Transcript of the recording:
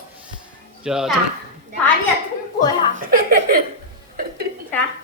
자, 발이야, 통보야. 자.